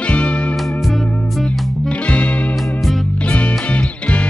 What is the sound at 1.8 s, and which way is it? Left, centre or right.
Music, centre.